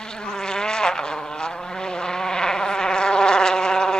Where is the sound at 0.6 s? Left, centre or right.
Centre.